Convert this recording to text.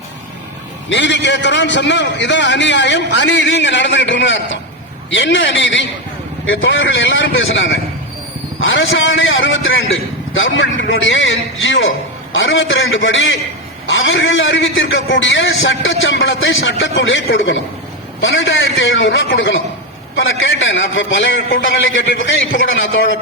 நீதி கேட்கிறோம்னு சொன்னா இதான் அநியாயம், அநீதி இங்க நடந்துகிட்டு இருக்குன்னு அர்த்தம். என்ன அநீதி? தோழர்கள் எல்லாரும் பேசினாங்க. அரசாணை 62, கவர்மெண்டினுடைய ஜிஓ 62 படி அவர்கள் அறிவித்திருக்கக்கூடிய சட்ட சம்பளத்தை சட்டக்கூலியை கொடுக்கணும். 12,700 ரூபாய் கொடுக்கணும். இப்ப நான் கேட்டேன், நான் இப்ப பல கூட்டங்களையும் கேட்டுட்டு இருக்கேன். இப்ப கூட நான் தோழர்.